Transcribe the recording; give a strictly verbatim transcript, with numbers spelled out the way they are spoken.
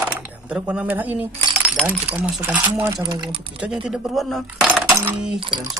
Di dalam truk warna merah ini. Dan kita masukkan semua cabai untuk dicat yang tidak berwarna. Ih, keren.